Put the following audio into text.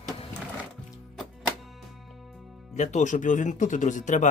Для того, щоб його вімкнути, друзі, треба.